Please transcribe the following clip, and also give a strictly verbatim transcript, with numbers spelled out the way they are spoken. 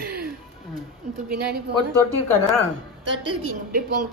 இப்போ பின்னாடி போங்க. தொட்டிருக்கானா? தொட்டிருக்கீங்க, அப்படியே போங்க.